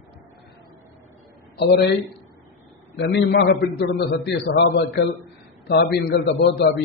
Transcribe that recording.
அவரை கண்ணியமாக பின்தொடர்ந்த சத்திய சஹாபாக்கள், தாபீன்கள், தபோ.